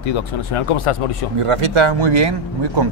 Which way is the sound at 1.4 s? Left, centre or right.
Right.